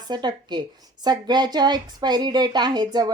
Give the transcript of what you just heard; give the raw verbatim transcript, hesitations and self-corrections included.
टक्के सगळ्याच्या expiry date आहे जवळ.